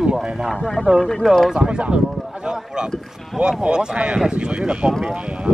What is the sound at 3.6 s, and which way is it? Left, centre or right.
Speech, centre.